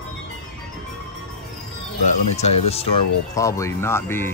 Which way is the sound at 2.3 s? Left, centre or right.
Centre.